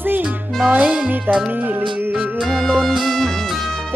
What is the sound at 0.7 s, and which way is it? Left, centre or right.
Music, right.